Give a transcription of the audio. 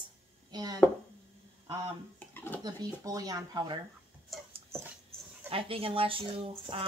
In the beef bouillon powder. I think unless you